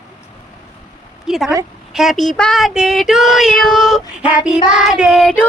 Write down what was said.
কি রে, দেখা। Happy birthday to you, happy birthday to.